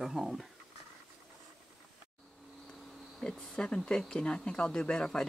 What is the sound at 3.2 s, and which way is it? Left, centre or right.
Speech, centre.